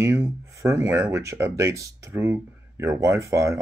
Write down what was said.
New firmware, which updates through your Wi-Fi.